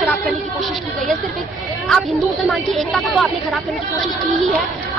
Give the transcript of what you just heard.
खराब करने की कोशिश की गई है। सिर्फ एक आप हिंदू मुसलमान की एकता को तो आपने खराब करने की कोशिश की ही है।